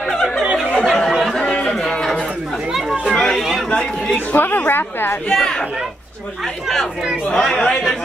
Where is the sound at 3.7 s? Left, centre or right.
Centre.